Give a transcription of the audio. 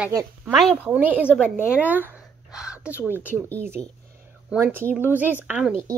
Second, my opponent is a banana. This will be too easy. Once he loses, I'm gonna eat.